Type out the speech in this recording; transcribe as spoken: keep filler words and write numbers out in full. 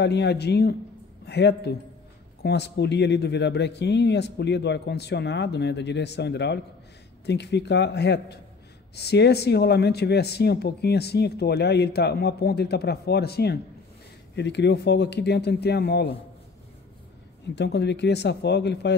Alinhadinho, reto, com as polias ali do virabrequim e as polias do ar-condicionado, né, da direção hidráulica, tem que ficar reto. Se esse rolamento tiver assim, um pouquinho assim, que tu olhar e ele tá, uma ponta dele tá para fora assim, ó, ele criou folga aqui dentro onde tem a mola. Então quando ele cria essa folga, ele faz